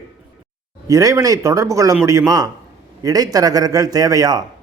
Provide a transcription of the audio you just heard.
இறைவனை தொடர்பு கொள்ள முடியுமா? இடைத்தரகர்கள் தேவையா?